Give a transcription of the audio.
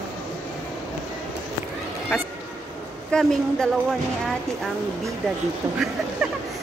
Kasi kaming dalawa ni ate ang bida dito.